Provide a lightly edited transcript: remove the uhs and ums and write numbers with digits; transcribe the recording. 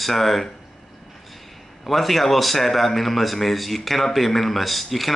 So, one thing I will say about minimalism is you cannot be a minimalist. You cannot.